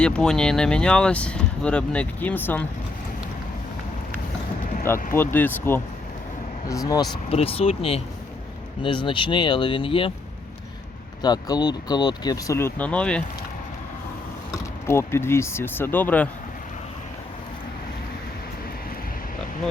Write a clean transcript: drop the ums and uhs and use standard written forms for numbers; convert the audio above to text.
Японії не мінялась, виробник Timson. Так, по диску знос присутній, незначний, але він є. Так, колодки абсолютно нові. По підвісці все добре. Так, ну.